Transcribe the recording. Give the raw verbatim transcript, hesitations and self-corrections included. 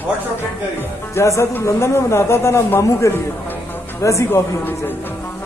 Hot chocolate कर यार। जैसा तू लंदन में बनाता था ना मामू के लिए, वैसी कॉफी होनी चाहिए।